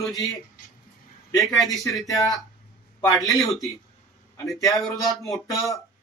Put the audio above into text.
रोजी बेकायदेशीररित्या पाडलेली होती आणि त्याविरोधात मोठं.